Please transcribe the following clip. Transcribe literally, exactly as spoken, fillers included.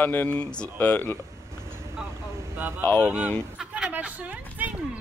An den äh, Augen. Ich kann aber schön singen.